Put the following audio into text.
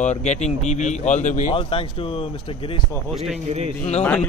Getting DV all the way. All thanks to Mr. Girish for hosting the No.